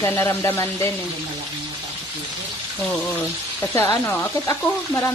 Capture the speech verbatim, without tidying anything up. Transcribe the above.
Naramdaman din eh. Lumala na nga sa ako. Oo. Kasi ano, akit ako, marami.